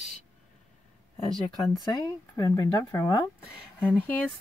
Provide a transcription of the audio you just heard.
As you can see, it hasn't been done for a while. And here's